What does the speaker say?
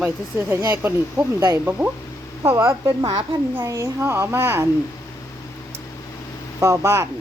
ไว้ซื่อๆ ถ้าใหญ่กว่านี้คุมได้บ่บุ เพราะว่าเป็นหมาพันธุ์ใหญ่ เฮาเอามาเฝ้าบ้าน